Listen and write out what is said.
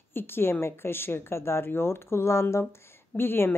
2 yemek kaşığı kadar yoğurt kullandım. 1 yemek